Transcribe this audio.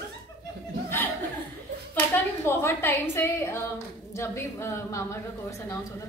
पता नहीं, बहुत टाइम से जब भी मामा का कोर्स अनाउंस होता।